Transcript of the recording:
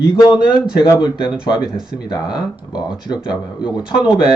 이거는 제가 볼 때는 조합이 됐습니다. 뭐 주력 조합 요거 1500.